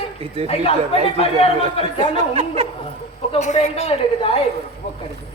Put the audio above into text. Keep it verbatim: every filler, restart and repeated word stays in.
ಐಕ ಅಲ್ಪನೆ ಪರಿಹಾರ ಮಾಡ್ತಾರೆ ಜನ ಉಂಡು. ಒಕ್ಕ ಕೂಡ ಎಂಕಲ್ ದಾಯ ಒಕ್ಕಡಿಗೆ.